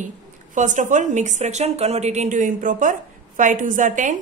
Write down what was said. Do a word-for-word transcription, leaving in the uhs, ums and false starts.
First of all, mixed fraction, convert it into improper. five twos are ten.